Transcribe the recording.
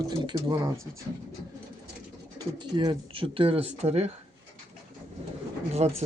Тільки 12. Тут є 4 старих, 20.